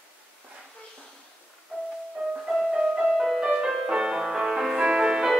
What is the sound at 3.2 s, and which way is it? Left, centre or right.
Music, centre.